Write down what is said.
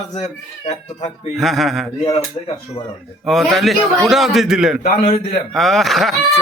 যে একটা থাকবে। হ্যাঁ হ্যাঁ হ্যাঁ। রিয়ার অর্ধেক আর সুবার অর্ধেক। ও, তাহলে ওটাও দিয়ে দিলেন। দান হয়ে দিলাম। আচ্ছা।